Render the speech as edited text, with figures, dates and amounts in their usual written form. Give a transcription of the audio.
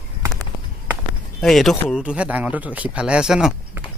এই এইটো সৰুটোহে, ডাঙৰটো সিফালে আছে ন।